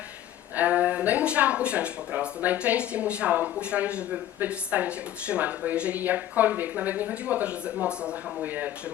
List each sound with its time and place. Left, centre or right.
0.5 s speech: right